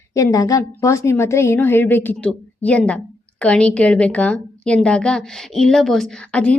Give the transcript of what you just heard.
ಎಂದಾಗ, ಬಾಸ್ ನಿಮ್ಮ ಹತ್ರ ಏನೋ ಹೇಳಬೇಕಿತ್ತು ಎಂದ. ಕಣಿ ಕೇಳಬೇಕಾ ಎಂದಾಗ, ಇಲ್ಲ ಬಾಸ್, ಅದೇನು.